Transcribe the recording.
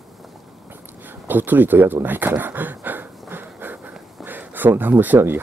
ぽつりと宿ないかな。そんな虫のに。